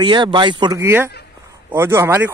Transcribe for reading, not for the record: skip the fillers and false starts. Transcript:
ये 22 फुट की है और जो हमारी।